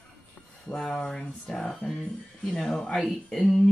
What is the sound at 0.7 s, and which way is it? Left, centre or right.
Speech, centre.